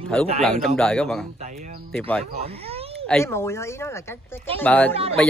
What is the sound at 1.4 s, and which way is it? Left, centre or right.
Speech, right.